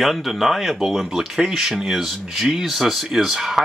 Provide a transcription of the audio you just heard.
The undeniable implication is Jesus is